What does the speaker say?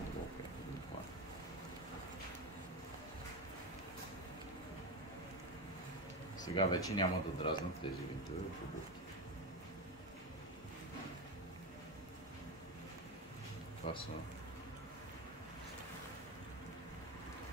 Окей, да. Сега вече няма да дразнат тези винтове в обувки. Това са.